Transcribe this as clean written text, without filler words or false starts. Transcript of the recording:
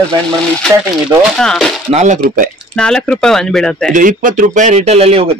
Pant madam starting ಇದು 4 ರೂಪಾಯಿ. 4 ರೂಪಾಯಿ ಒಂದ್ ಬೀಳುತ್ತೆ. ಇದು 20 ರೂಪಾಯಿ ರಿಟೇಲ್ ಅಲ್ಲಿ ಹೋಗುತ್ತೆ.